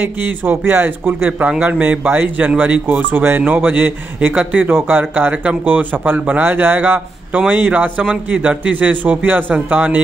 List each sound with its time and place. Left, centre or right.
0.0 s speech: right